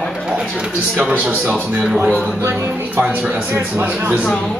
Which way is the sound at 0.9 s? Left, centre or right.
Right.